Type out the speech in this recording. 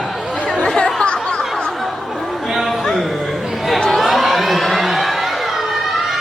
ไม่เอาเขิน